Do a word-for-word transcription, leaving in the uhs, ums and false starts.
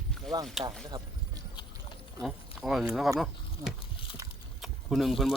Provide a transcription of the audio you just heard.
ระวังกลางนะครับ อ๋ออร่อยอยู่นะครับเนาะ ผู้หนึ่งเพิ่นบ่